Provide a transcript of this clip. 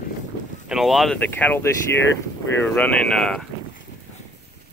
And a lot of the cattle this year, we were running.